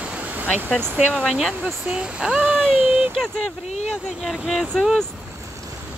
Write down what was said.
Ahí está el Seba bañándose. ¡Ay, que hace frío, señor Jesús!